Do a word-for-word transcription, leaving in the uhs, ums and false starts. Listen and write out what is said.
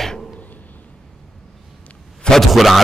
فادخل.